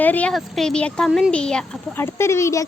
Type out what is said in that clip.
ചെയ്യുക, സബ്സ്ക്രൈബ് ചെയ്യുക, കമൻറ്റ് ചെയ്യുക. അപ്പോൾ അടുത്തൊരു വീഡിയോ.